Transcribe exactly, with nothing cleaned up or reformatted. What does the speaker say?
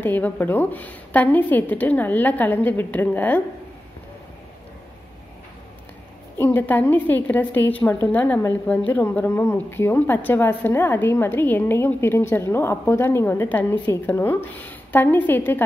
தேவைப்படும். தண்ணி சேர்த்துட்டு நல்லா கலந்து விட்டுருங்க. இந்த தண்ணி சேர்க்குற ஸ்டேஜ் மட்டும்தான் நம்மளுக்கு வந்து ரொம்ப ரொம்ப முக்கியம். பச்சை வாசனை அதே மாதிரி எண்ணெயும் பிரிஞ்சிடணும். அப்போதான் நீங்கள் வந்து தண்ணி சேர்க்கணும். தண்ணி சேர்த்து.